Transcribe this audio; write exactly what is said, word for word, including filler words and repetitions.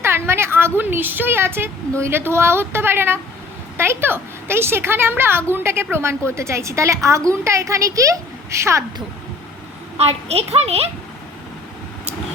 তার মানে আগুন নিশ্চয়ই আছে, নইলে ধোঁয়া হতে পারে না, তাই তো? তাই সেখানে আমরা আগুনটাকে প্রমাণ করতে চাইছি। তাহলে আগুনটা এখানে কি? সাধ্য। আর এখানে।